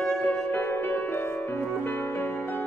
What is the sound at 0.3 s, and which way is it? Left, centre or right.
Music, left.